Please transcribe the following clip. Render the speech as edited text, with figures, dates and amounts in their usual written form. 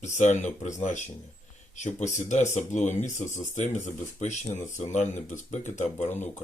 Спеціального призначення, що посідає особливе місце в системі забезпечення національної безпеки та оборони України.